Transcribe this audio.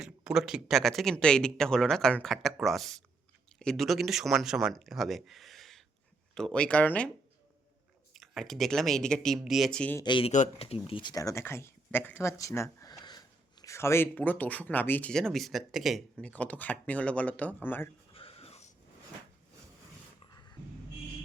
পুরো ঠিকঠাক আছে, কিন্তু এই দিকটা হলো না, কারণ খাটটা ক্রস। এই দুটো কিন্তু সমান সমান হবে, তো ওই কারণে আর কি। দেখলাম এইদিকে টিপ দিয়েছি, এইদিকেও একটা টিপ দিয়েছি, তারও দেখাই, দেখাতে পাচ্ছি না। সবাই পুরো তোষক নামিয়েছি জানো বিছনার থেকে, মানে কত খাটনি হলো বলো তো আমার।